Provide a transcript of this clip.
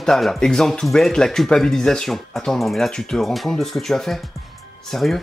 Exemple tout bête, la culpabilisation. Attends, non mais là tu te rends compte de ce que tu as fait? Sérieux?